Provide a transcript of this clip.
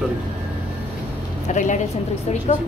Arreglar el centro histórico.